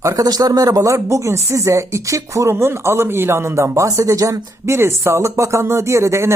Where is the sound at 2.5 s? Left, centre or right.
Right.